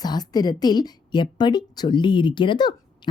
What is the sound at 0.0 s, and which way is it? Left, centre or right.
A woman's voice, centre.